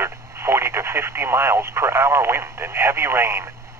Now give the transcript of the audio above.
40 to 50 miles per hour wind and heavy rain.